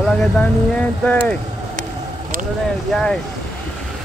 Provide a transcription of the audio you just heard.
Hola, ¿qué tal, mi gente? Hola en el viaje.